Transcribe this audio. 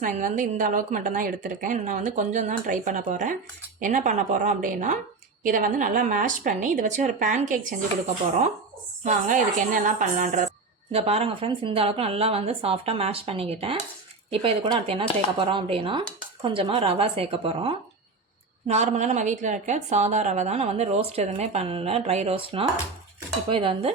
நான் வந்து இந்த அளவுக்கு மட்டும்தான் எடுத்திருக்கேன். நான் வந்து கொஞ்சம் தான் ட்ரை பண்ண போகிறேன். என்ன பண்ண போகிறோம் அப்படின்னா, இதை வந்து நல்லா மேஷ் பண்ணி இதை வச்சு ஒரு பேன் கேக் செஞ்சு கொடுக்க போகிறோம். வாங்க, இதுக்கு என்னெல்லாம் பண்ணலான்றது. இதை பாருங்கள் ஃப்ரெண்ட்ஸ், இந்த அளவுக்கு நல்லா வந்து சாஃப்டாக மேஷ் பண்ணிக்கிட்டேன். இப்போ இது கூட அடுத்து என்ன சேர்க்க போகிறோம் அப்படின்னா, கொஞ்சமாக ரவா சேர்க்க போகிறோம். நார்மலாக நம்ம வீட்டில் இருக்க சாதா ரவை தான். நான் வந்து ரோஸ்ட் எதுவுமே பண்ணல, ட்ரை ரோஸ்ட்லாம். இப்போ இதை வந்து